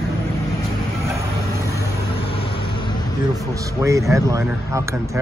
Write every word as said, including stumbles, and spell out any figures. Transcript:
Beautiful suede headliner, Alcantara.